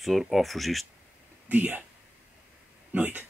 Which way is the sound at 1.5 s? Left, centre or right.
Right.